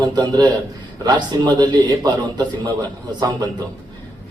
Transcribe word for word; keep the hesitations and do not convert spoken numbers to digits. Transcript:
ಅಂತಂದ್ರೆ ರಾಜ್ ಸಿನಿಮಾದಲ್ಲಿ ಏ ಪಾರು ಅಂತ ಸಿನಿಮಾ ಸಾಂಗ್ ಬಂತು.